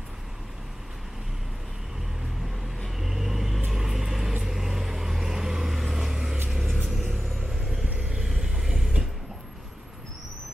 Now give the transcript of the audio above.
(no speech)